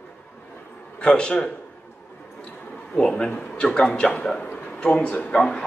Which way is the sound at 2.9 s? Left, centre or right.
Centre.